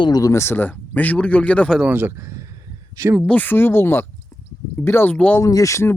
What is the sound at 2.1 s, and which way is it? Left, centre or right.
Speech, right.